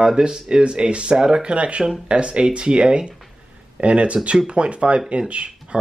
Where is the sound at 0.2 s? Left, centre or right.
Right.